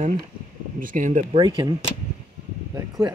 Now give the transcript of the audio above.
I'm just going to end up breaking that clip.